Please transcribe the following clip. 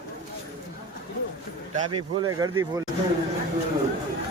Traffic ફૂલ હે, ગરદી ફૂલ.